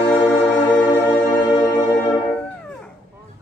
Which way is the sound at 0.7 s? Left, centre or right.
Centre.